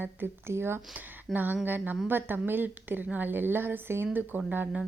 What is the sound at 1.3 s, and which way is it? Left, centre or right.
A woman's voice, right.